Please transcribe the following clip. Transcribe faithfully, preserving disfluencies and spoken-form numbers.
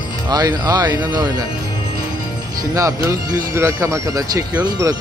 Aynen, aynen öyle. Şimdi ne yapıyoruz? Düz bir rakama kadar çekiyoruz, bırakıyoruz.